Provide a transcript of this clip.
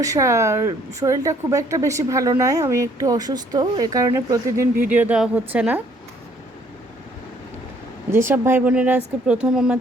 শরীরটা খুব একটা বেশি ভালো নয়, আমি একটু অসুস্থ, এ কারণে প্রতিদিন ভিডিও দেওয়া হচ্ছে না। যেসব ভাই বোনেরা আজকে প্রথম আমার